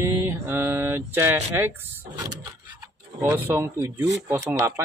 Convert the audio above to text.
Ini CX 0708.